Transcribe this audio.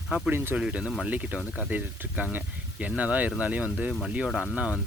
அப்படின்னு சொல்லிட்டு வந்து மல்லிக்கிட்ட வந்து கதையிட்டு இருக்காங்க. என்னதான் இருந்தாலையும் வந்து மல்லியோட அண்ணா வந்து.